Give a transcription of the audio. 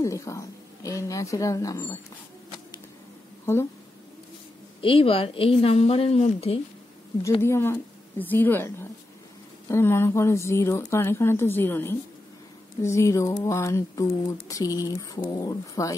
লেখা হয় এই ন্যাচারাল নাম্বারটা হলো। এইবার এই নাম্বারের মধ্যে যদি আমার 0 অ্যাড হয়, তাহলে মনে করো 0, কারণ এখানে তো 0 নেই, 0 1 2 3 4 5।